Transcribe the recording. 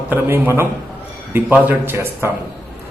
మాత్రమే మనం డిపాజిట్ చేస్తాము.